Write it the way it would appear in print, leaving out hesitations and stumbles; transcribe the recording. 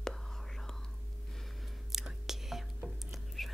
Bonjour. Ok. Je